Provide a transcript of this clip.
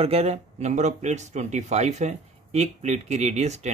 कह रहे हैं number of plates 25 है, एक प्लेट की रेडियस 10।